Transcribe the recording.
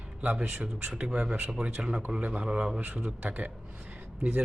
লাভের সুযোগ, সঠিকভাবে ব্যবসা পরিচালনা করলে ভালো লাভের সুযোগ থাকে। নিজের।